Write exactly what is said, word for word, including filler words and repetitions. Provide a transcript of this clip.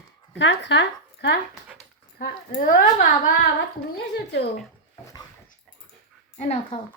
খা খা খা খা। ও বাবা, আবার তুমি এসেছো? এ নাও, খাও।